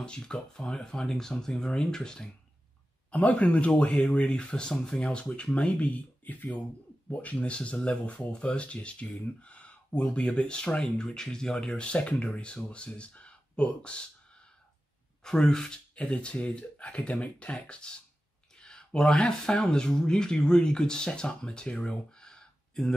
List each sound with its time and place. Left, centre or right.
0.0 s speech: centre
3.1 s speech: left
15.2 s speech: centre
18.6 s a sound: centre
19.2 s speech: centre